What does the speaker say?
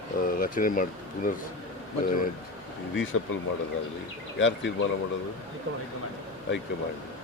ರಚನೆ ಮಾಡಿ ಪುನರ್ ರೀಶಫಲ್ ಮಾಡೋದಾಗಲಿ, ಯಾರು ತೀರ್ಮಾನ ಮಾಡೋದು? High command.